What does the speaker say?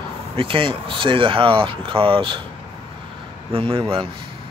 We can't save the house because we're moving.